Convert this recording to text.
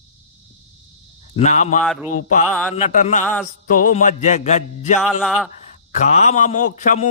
నామరూప నటనా స్తోమ జగజ్జాల కామమోక్షము.